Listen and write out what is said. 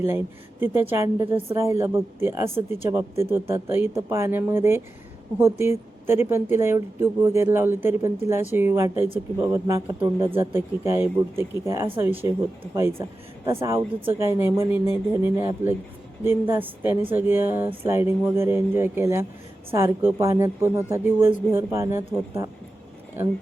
Line ती त्याच्या अंडरच राहायला बघते, असं तिच्या बाबतीत होतं. तर इथं पाण्यामध्ये होती तरी पण तिला एवढी ट्यूब वगैरे लावली तरी पण तिला अशी वाटायचं की बाबा नाकातोंडात जातं की काय, बुडतं की काय, असा विषय व्हायचा. तसं अवधूचं काही नाही, मनी नाही ध्यानी नाही, आपलं बिनधास्त त्याने सगळ्या स्लायडिंग वगैरे एन्जॉय केल्या. सारखं पाण्यात पण होता, दिवसभर पाण्यात होता. आणि.